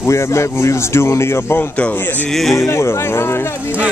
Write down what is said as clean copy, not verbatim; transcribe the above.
We had met when we was doing the Bone Thugs. Yeah. Me and Will, you know what I mean?